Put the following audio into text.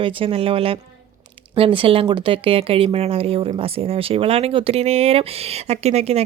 വെച്ച് നല്ലപോലെ നനച്ചെല്ലാം കൊടുത്തൊക്കെ കഴിയുമ്പോഴാണ് അവർ യൂറിൻ പാസ് ചെയ്യുന്നത്. പക്ഷേ ഇവളാണെങ്കിൽ ഒത്തിരി നേരം നക്കി നക്കി.